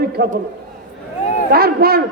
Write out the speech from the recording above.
পরীক্ষা করুন, তারপর।